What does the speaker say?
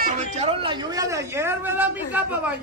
Aprovecharon la lluvia de ayer, ¿verdad, mija? Para bañar.